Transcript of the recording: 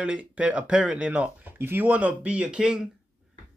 Apparently not. If you want to be a king,